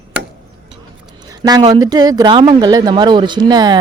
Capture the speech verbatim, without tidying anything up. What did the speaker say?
நாங்கள் வந்துட்டு கிராமங்களில் இந்த மாதிரி ஒரு சின்ன.